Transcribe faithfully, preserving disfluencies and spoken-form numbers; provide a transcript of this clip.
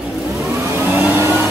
(no speech)